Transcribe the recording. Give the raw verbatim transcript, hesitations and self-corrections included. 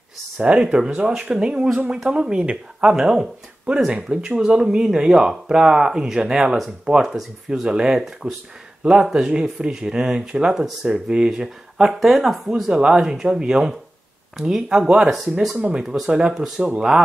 Sério, Heitor? Mas eu acho que eu nem uso muito alumínio. Ah, não? Por exemplo, a gente usa alumínio aí, ó, pra, em janelas, em portas, em fios elétricos, latas de refrigerante, lata de cerveja, até na fuselagem de avião. E agora, se nesse momento você olhar para o seu lado,